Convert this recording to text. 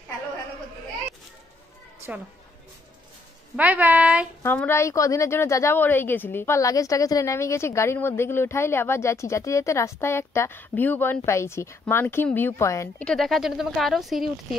চলো, bye bye. আমরা এই কদিনের জন্য যাযাবর হয়ে গেছিলি, আবার লাগেজ টাগেজ নেমে গেছি গাড়ির মধ্যে, এগুলো উঠাইলে আবার যাচ্ছি। যেতে যেতে রাস্তায় একটা ভিউ পয়েন্ট পাইছি, মানখিম ভিউ পয়েন্ট। এটা দেখার জন্য তোমাকে আরো সিঁড়ি উঠতে।